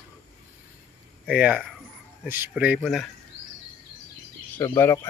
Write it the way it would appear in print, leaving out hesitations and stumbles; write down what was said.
Kaya spray mo na. So Barok.